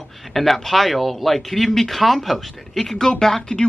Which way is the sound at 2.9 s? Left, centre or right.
Centre.